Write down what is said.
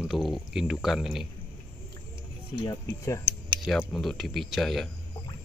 Untuk indukan ini. Siap pijah. Siap untuk dipijah ya.